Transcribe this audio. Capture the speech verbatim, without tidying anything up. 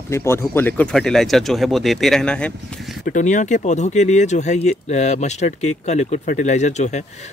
अपने पौधों को लिक्विड फर्टिलाइज़र जो है वो देते रहना है। पिटूनिया के पौधों के लिए जो है ये मस्टर्ड केक का लिक्विड फर्टिलाइज़र जो है।